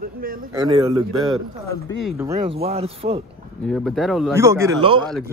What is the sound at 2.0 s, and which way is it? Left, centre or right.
Speech, centre.